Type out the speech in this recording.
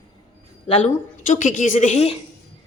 Lalu, chokhi ki ase de he.